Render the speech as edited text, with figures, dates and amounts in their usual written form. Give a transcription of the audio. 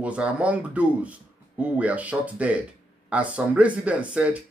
Was among those who were shot dead, as some residents said.